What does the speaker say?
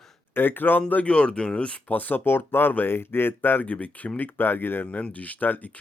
Ekranda gördüğünüz pasaportlar ve ehliyetler gibi kimlik belgelerinin dijital